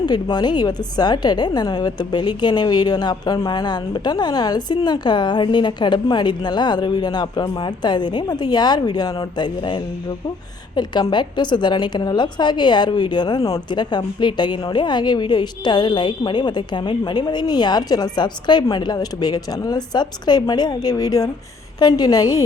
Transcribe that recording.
Good morning. ಇವತ್ತು Saturday. ನಾನು ಇವತ್ತು ಬೆಳಿಗ್ಗೆನೇ ವೀಡಿಯೋನ ಅಪ್ಲೋಡ್ ಮಾಡೋಣ ಅಂದ್ಬಿಟ್ಟು ನಾನು ಹಲಸಿನ ಹಣ್ಣಿನ ಕಡುಬು ಮಾಡಿದ್ನಲ್ಲ, ಅದರ ವೀಡಿಯೋನ ಅಪ್ಲೋಡ್ ಮಾಡ್ತಾ ಇದ್ದೀನಿ. ಮತ್ತು ಯಾರು ವೀಡಿಯೋನ ನೋಡ್ತಾ ಇದ್ದೀರಾ, ಎಲ್ರಿಗೂ welcome back to Sudharani Kannada vlogs. ಹಾಗೆ ಯಾರು ವೀಡಿಯೋನ ನೋಡ್ತೀರಾ, ಕಂಪ್ಲೀಟಾಗಿ ನೋಡಿ. ಹಾಗೆ ವೀಡಿಯೋ ಇಷ್ಟ ಆದರೆ ಲೈಕ್ ಮಾಡಿ ಮತ್ತು ಕಮೆಂಟ್ ಮಾಡಿ. ಮತ್ತು ಇನ್ನು ಯಾರು ಚಾನಲ್ ಸಬ್ಸ್ಕ್ರೈಬ್ ಮಾಡಿಲ್ಲ, ಆದಷ್ಟು ಬೇಗ ಚಾನಲ್ನ ಸಬ್ಸ್ಕ್ರೈಬ್ ಮಾಡಿ. ಹಾಗೆ ವೀಡಿಯೋನ ಕಂಟಿನ್ಯೂ ಆಗಿ.